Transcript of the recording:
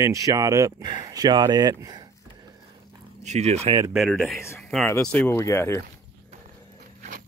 Been shot up, shot at. She just had better days. All right, let's see what we got here.